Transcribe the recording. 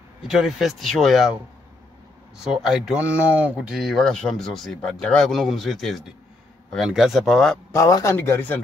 Itori first show yavo, so I don't know kuti vakazvifambisa sei, but ndakauya kuno kumusi weThursday, vakandigarisa pavakandigarisa.